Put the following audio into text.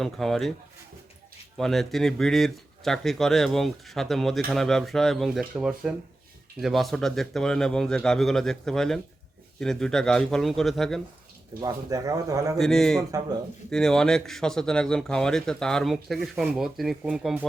খামারি, মানে তিনি বিড়ির চাকরি করে এবং সাথে মুদিখানা ব্যবসা। এবং দেখতে পাচ্ছেন যে বাছুরটা দেখতে পারেন এবং যে গাভীগুলো দেখতে পাইলেন, তিনি দুইটা গাভী পালন করে থাকেন। তিনি অনেক সচেতন একজন খামারি। তো তার মুখ থেকে শুনবো তিনি কোন কোম্পানি।